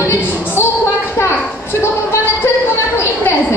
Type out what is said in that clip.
Układ tak, przygotowany tylko na tą imprezę.